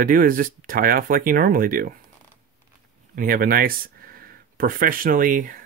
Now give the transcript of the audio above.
Do is just tie off like you normally do. And you have a nice professionally